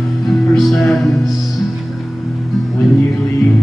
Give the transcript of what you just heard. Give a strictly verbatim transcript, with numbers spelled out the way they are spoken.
For sadness when you leave.